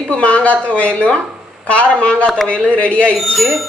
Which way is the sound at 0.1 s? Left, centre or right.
Left.